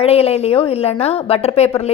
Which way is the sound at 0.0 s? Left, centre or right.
Left.